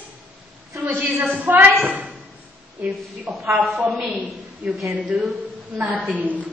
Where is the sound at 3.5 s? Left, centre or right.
Centre.